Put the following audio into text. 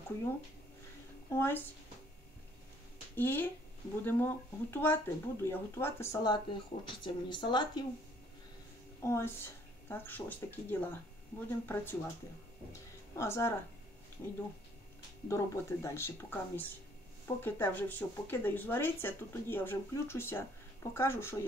Ось. І будемо готувати. Буду я готувати салати. Хочеться мені салатів. Ось. Так що ось такі діла. Будемо працювати. Ну, а зараз йду до роботи далі. Поки те вже все покидаю, звариться, то тоді я вже включуся, покажу, що я.